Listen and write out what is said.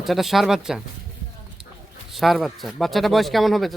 বাচ্চাটা ষাঁড় বাচ্চা, ষাঁড় বাচ্চা। বাচ্চাটা বয়স কেমন হবে?